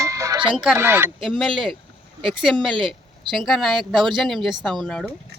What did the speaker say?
Shankar Naik MLA, ex MLA Shankar Naik దౌర్జన్యం చేస్తూ ఉన్నాడు.